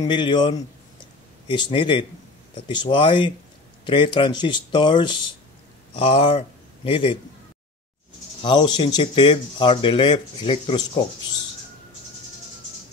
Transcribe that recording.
Million is needed. That is why 3 transistors are needed. How sensitive are the left electroscopes?